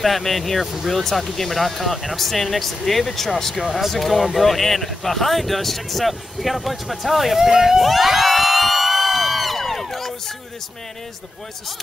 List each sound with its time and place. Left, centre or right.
0.0 s speech: centre
7.3 s speech: centre
8.0 s a sound: centre